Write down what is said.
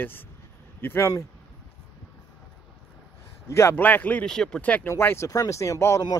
You feel me? You got black leadership protecting white supremacy in Baltimore.